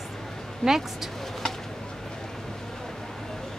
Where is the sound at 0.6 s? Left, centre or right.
Centre.